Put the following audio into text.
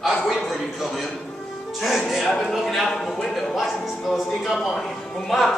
I was waiting for you to come in. Jeez. Yeah, I've been looking out from the window, watching this fellow sneak up on you. Well, my